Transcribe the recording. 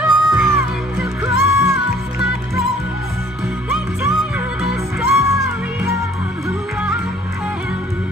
Lines across my face, they tell the story of who I am.